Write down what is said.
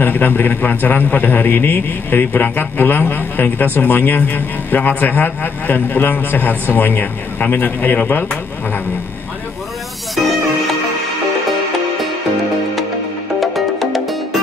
Dan kita memberikan kelancaran pada hari ini dari berangkat pulang, dan kita semuanya berangkat sehat dan pulang sehat semuanya. Amin ya rabbal alamin.